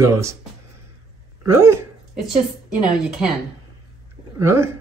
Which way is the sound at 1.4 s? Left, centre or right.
Centre.